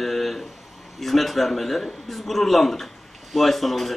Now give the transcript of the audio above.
hizmet vermeleri. Biz gururlandık. Bu ay sonu olacak.